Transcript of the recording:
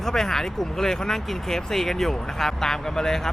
เข้าไปหาในกลุ่มก็เลยเขานั่งกิน KFC กันอยู่นะครับ ตามกันมาเลยครับ